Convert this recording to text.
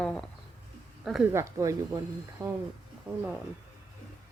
ก็คือกักตัวอยู่บนห้องนอน